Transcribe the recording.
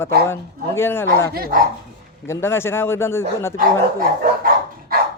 Katawan. Mga yan nga lalaki. Oh. Ganda nga siya nga ako natipuhan ko eh.